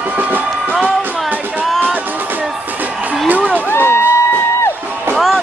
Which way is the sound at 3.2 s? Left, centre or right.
Right.